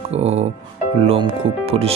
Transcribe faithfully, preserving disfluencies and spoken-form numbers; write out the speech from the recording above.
ও লোম খুব পরিষ্কার।